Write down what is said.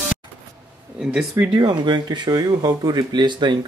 In this video I'm going to show you how to replace the ink.